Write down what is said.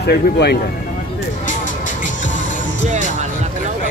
Selfie point है।